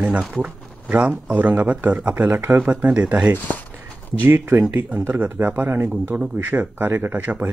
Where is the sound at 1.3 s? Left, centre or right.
Right.